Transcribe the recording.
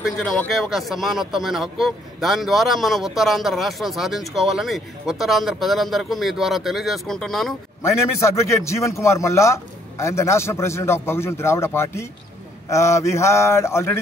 కల్పించిన ఒకే ఒక సమానత్వమైన హక్కు. దాని ద్వారా మనం ఉత్తరాంధ్ర రాష్ట్రం సాధించుకోవాలని ఉత్తరాంధ్ర ప్రజలందరికీ మీ ద్వారా తెలియజేసుకుంటున్నాను. My name is Advocate Jeevan Kumar Malla. I am the National President of Bahujan Dravida Party. We had already